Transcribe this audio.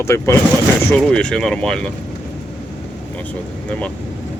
Передачею шуруєш, і нормально. Ну що, нема.